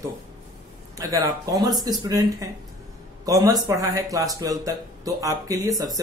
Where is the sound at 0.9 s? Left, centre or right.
Centre.